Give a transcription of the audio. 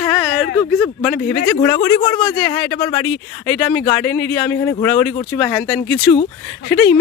হ্যাঁ, এরকম কিছু মানে ভেবেছে ঘোরাঘুরি করবো যে হ্যাঁ এটা আমার বাড়ি, এটা আমি গার্ডেন এরিয়া, আমি এখানে ঘোরাঘুরি করছি বা হ্যান ত্যান কিছু, সেটা।